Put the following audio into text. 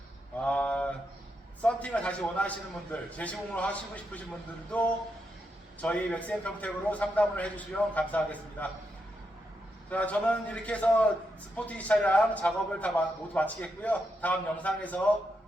썬팅을 다시 원하시는 분들, 재시공을 하시고 싶으신 분들도 저희 맥스엠 평택으로 상담을 해주시면 감사하겠습니다. 자, 저는 이렇게 해서 스포티지 차량 작업을 다 모두 마치겠고요. 다음 영상에서